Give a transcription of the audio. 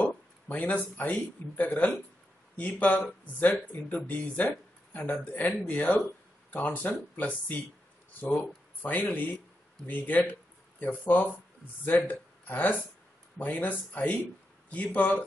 Minus I integral e power z into dz, and at the end we have constant plus c. So finally we get f of z as minus I e power